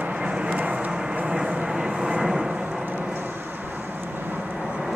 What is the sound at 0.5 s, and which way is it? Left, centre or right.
Vehicle, right.